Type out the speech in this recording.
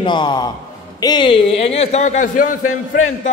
Y en esta ocasión se enfrenta.